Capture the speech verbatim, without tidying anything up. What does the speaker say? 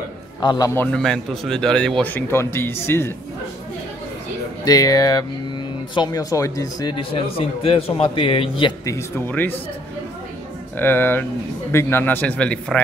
Alla monument och så vidare i Washington D C. Det är mm, som jag sa i D C, det känns inte som att det är jättehistoriskt. Eh, byggnaderna känns väldigt fräscha.